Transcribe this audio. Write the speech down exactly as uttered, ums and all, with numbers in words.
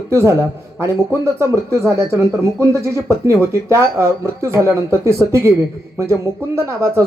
मृत्यू झाला आणि मुकुंदचा मृत्यू झाल्याच्या नंतर मुकुंदची जी पत्नी होती त्या अ, मृत्यू झाल्यानंतर ती सती गेली. म्हणजे मुकुंद नावाचा.